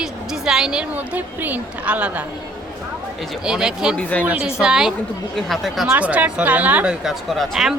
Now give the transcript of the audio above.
ডিজাইনের মধ্যে প্রিন্ট আলাদা। এই যে অনেকগুলো ডিজাইন আছে, সবগুলো কিন্তু বুকে হাতে কাজ করা, সরি এমব্রয়ডারি কাজ করা আছে।